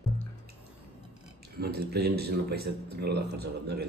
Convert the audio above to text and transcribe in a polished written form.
मान्छेले प्रेजेन्टेसनमा पैसा डलर खर्च गर्दैन।